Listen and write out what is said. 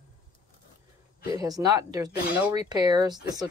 It has not, there's been no repairs. It's a